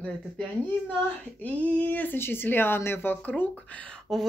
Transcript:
Это пианино и, значит, лианы вокруг.